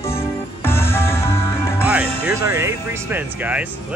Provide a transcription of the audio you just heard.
All right, here's our 8 free spins, guys.